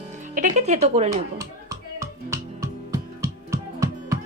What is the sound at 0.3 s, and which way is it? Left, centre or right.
Speech, right.